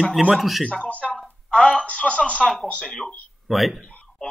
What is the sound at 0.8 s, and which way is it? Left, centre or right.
Speech, left.